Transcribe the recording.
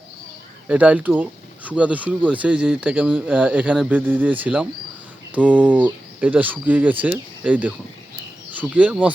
এই ডালটু শুকাতে শুরু করেছে। এই যে এটাকে আমি এখানে বেঁধে দিয়েছিলাম, তো এটা শুকিয়ে গেছে। এই দেখুন শুকিয়ে।